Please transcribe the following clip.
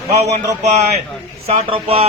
52 रुपये, 60 रुपये.